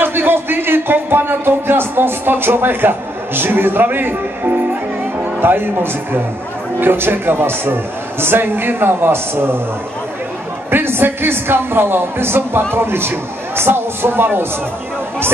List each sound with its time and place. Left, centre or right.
0.0 s a man's voice: right
10.7 s a man's voice: right